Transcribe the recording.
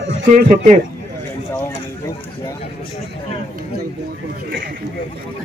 960.